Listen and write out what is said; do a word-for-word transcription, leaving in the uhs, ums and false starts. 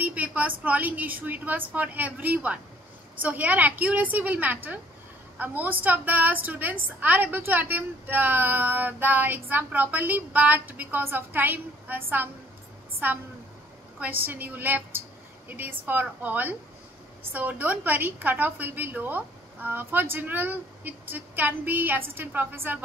Paper, scrolling issue, it was for everyone. So here accuracy will matter. Uh, most of the students are able to attempt uh, the exam properly, but because of time, uh, some, some question you left, it is for all. So don't worry, cutoff will be low. Uh, for general, it can be assistant professor.